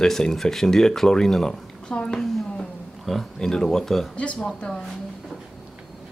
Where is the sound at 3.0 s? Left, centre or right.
Centre.